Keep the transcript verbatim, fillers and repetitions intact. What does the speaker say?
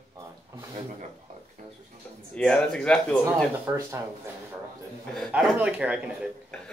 Fine. You guys making a podcast or something? Yeah, that's exactly what we're doing. It's not like the first time we've been interrupted. I don't really care, I can edit.